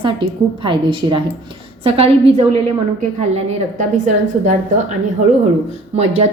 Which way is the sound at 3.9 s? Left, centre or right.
Right.